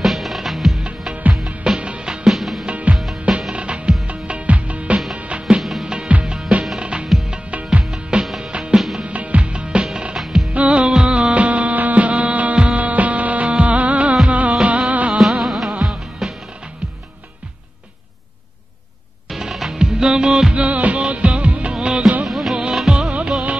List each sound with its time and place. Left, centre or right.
0.0 s music: centre
0.8 s music: right
2.2 s music: centre
2.6 s music: right
5.6 s music: centre
5.9 s music: centre
7.9 s music: centre
10.5 s music: right
15.4 s music: centre
19.2 s music: centre
20.6 s music: right; by 22.6 s centre
22.6 s music of bollywood: centre